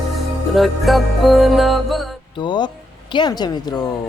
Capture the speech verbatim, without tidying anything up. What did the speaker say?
તો કેમ છે મિત્રો?